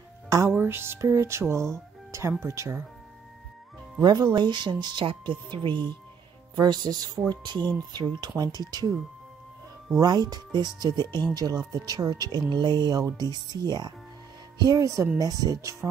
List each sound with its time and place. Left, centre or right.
0.5 s speech: right
4.0 s speech: right
6.5 s speech: right
10.0 s speech: right
11.3 s speech: right
14.6 s speech: right